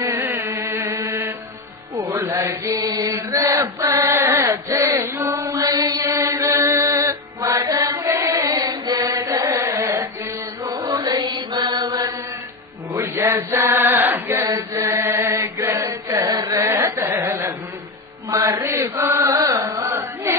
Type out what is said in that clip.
உலகின்ற பச்சையுமையெழ வடவேங்கடத்தில் நுழைபவன் உயசாகரதலன் மருகோ.